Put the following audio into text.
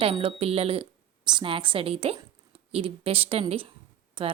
టైంలో పిల్లలు స్నాక్స్ అడిగితే ఇది బెస్ట్ అండి.